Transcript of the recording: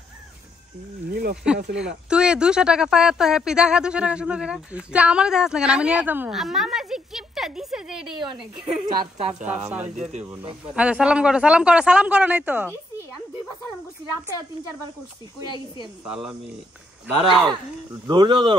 নীল option আছিল না। তুই এই 200 টাকা পায় তো হ্যাপি, দেখা 200 টাকা শুনো কেনা। তুই আমার দেখাস না কেন, আমি নিয়ে যাবো। মামা যে গিফটটা দিছে যে এটাই অনেক। 4 4 4 4 দিতে না। আচ্ছা সালাম করো, সালাম করো, সালাম করো নাই তো। দিছি আমি দুইবার সালাম করছি, রাতে তিন চারবার করছি, কইরা গেছি আমি। সালামি দাঁড়াও, ধৈর্য ধরো।